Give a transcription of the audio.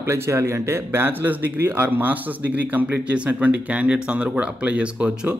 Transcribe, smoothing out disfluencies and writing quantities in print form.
Apply చేయాలి అంటే bachelor's degree or masters degree complete చేసినటువంటి క్యాండిడేట్స్ అందరూ కూడా అప్లై చేసుకోవచ్చు.